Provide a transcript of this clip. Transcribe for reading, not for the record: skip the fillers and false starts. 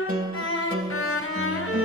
(no speech)